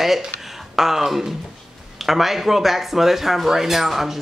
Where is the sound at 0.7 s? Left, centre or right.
Centre.